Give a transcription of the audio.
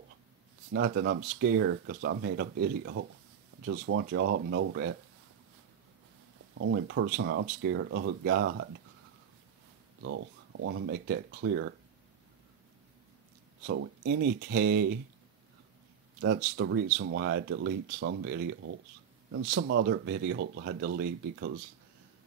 It's not that I'm scared because I made a video. I just want y'all to know that. Only person I'm scared of is God. So I want to make that clear. So anytay, that's the reason why I delete some videos. And some other videos I delete because